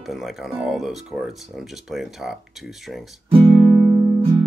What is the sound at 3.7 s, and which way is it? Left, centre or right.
Music, centre.